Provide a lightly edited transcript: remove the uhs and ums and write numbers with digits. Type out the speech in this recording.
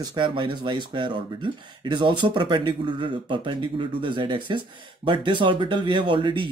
Square minus y square orbital. It is also perpendicular to the z axis, but this orbital we have already